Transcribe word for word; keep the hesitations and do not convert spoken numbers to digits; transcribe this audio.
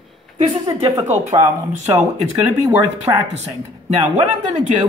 This is a difficult problem, so it's gonna be worth practicing. Now, what I'm gonna do